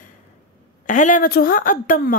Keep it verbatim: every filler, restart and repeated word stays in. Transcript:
علامتها الضمة.